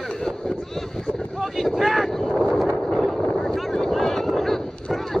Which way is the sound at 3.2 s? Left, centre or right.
Centre.